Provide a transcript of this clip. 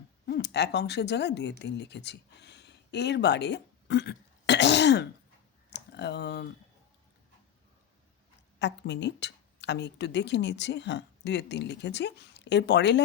এক অংশের জায়গায় 2-এর 3 লিখেছি। এরবারে এক মিনিট, আমি একটু দেখে নিচ্ছি। হ্যাঁ, 2-এর 3 লিখেছি। এর পরের।